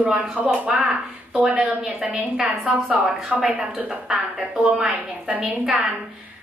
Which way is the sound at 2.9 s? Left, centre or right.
Right.